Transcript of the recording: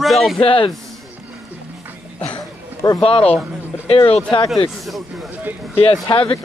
Valdez. Bravado with aerial tactics. He has Havoc